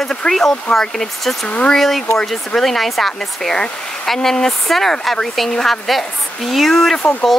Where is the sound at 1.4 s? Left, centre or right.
Left.